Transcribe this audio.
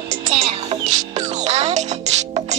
Down, up.